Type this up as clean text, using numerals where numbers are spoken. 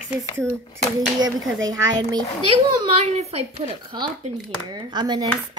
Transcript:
Access to here because they hired me. They won't mind if I put a cup in here. I'm an